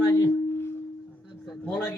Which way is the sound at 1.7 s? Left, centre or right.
Left.